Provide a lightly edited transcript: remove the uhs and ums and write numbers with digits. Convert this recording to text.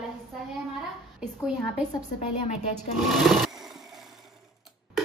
हिस्सा है हमारा, इसको यहाँ पे सबसे पहले हम अटैच कर लेंगे।